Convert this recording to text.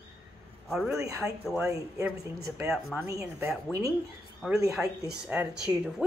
I really hate the way everything's about money and about winning. I really hate this attitude of